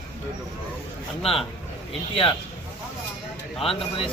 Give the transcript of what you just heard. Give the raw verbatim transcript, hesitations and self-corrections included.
అన్న ఎన్టీఆర్ ఆంధ్రప్రదేశ్.